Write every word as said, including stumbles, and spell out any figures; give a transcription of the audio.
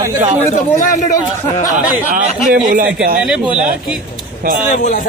तूने तो बोला अंडरडॉग। आपने बोला था। मैंने बोला कि इसने बोला था।